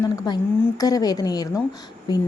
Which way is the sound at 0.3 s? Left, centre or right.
Centre.